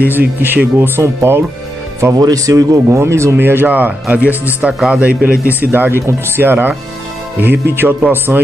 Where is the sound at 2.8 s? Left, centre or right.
Right.